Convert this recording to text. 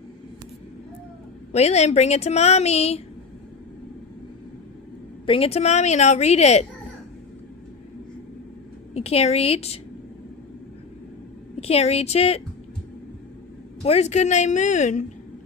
Waylon, bring it to mommy. Bring it to mommy and I'll read it. You can't reach? You can't reach it? Where's Goodnight Moon?